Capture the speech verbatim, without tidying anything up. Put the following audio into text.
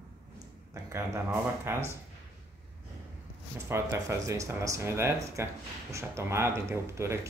Da, da nova casa. Falta fazer a instalação elétrica, puxar tomada, interruptor aqui.